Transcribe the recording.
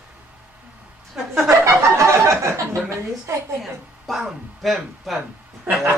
Your name is? Pam. Pam. Pam. Pam.